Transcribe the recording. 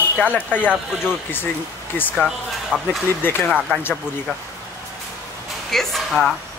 क्या लगता है ये आपको जो किसका आपने क्लिप देखे ना आकांक्षा पुरी का? किस? हाँ।